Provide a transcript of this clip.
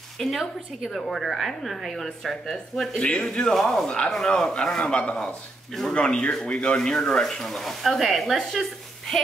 In no particular order. I don't know how you want to start this. What is Do you do the halls? I don't know about the halls. We go in your direction of the hall. Okay, let's just pick.